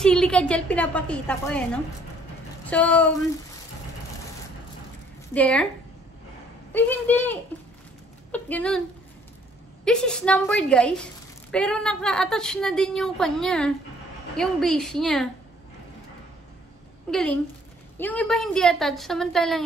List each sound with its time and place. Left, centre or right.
0.0 s a woman's voice: centre
5.3 s a woman's voice: centre
6.7 s a woman's voice: centre
9.8 s a woman's voice: centre
17.1 s a woman's voice: centre